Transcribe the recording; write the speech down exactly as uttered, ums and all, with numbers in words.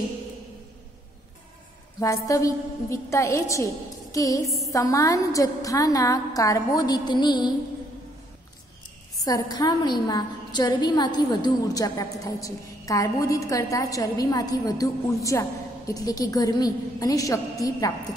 વાસ્તવિકતા એ છે કે સમાન જથ્થાના કાર્બોદિતની સરખામણીમાં ચરબીમાંથી વધુ ઉર્જા પ્રાપ્ત થાય છે. કાર્બોદિત કરતાં ચરબીમાંથી વધુ ઉર્જા એટલે કે ગરમી અને શક્તિ પ્રાપ્ત.